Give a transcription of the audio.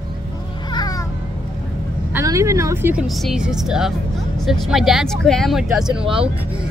I don't even know if you can see this stuff since my dad's camera doesn't work.